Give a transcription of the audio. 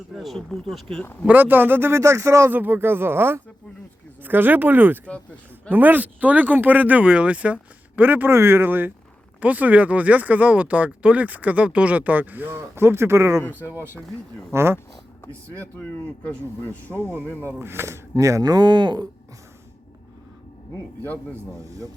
Треба, щоб був трошки. Братан, та тобі так сразу показав, а? Це по-людськи. Скажи по-людськи. Та ти що? Ну ми ж з Толіком передивилися, перепровірили, посовітувалися. Я сказав отак, Толік сказав теж так. Я Хлопці переробили. дивився ваше відео і Світою кажу, блін, що вони наробили? Ні, ну. Ну, я б не знаю. Я б